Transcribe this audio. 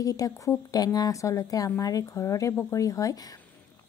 এইকেইটা খুব টেঙা, আচলতে আমাৰ ঘৰৰে বগৰী হয়।